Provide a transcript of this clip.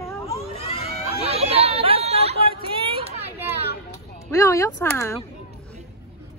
Let's go, 14. We on your time.